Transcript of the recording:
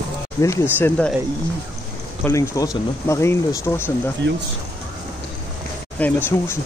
Hvilket center er I i? Kolding Storcenter. Marienlyst Storcenter. Fields. Rema 1000.